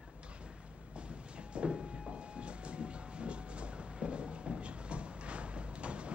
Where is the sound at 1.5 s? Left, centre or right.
Right.